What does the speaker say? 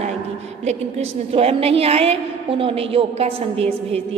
आएंगी, लेकिन कृष्ण स्वयं नहीं आए, उन्होंने योग का संदेश भेज दिया।